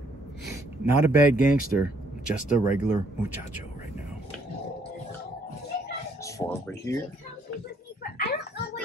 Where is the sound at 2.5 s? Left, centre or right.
Left.